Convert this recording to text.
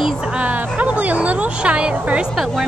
He's probably a little shy at first, but warms